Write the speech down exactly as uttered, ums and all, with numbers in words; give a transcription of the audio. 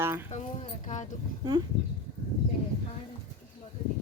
అమ్మవారు కాదు. ఉం?